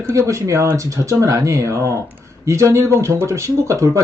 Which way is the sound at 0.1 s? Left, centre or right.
Right.